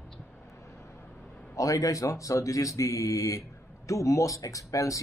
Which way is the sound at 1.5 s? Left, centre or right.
Left.